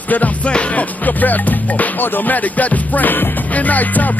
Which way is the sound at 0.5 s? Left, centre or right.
Left.